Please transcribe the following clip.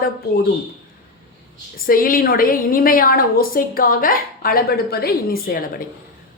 போதும் செயலினுடைய இனிமையான ஓசைக்காக அளபெடுப்பதே இன்னிசை அளபடை.